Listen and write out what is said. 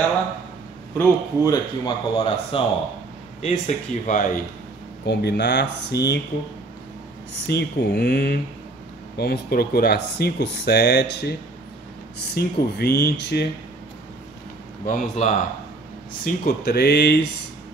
Ela procura aqui uma coloração, ó. Esse aqui vai combinar 5, 5, 1. Vamos procurar 5, 7, 5, 20. Vamos lá, 5, 3.